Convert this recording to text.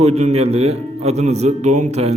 Koyduğum yerlere adınızı, doğum tarihinizi,